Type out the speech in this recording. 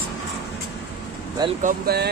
Welcome back.